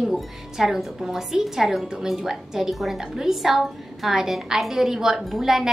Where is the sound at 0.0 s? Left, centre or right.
Centre.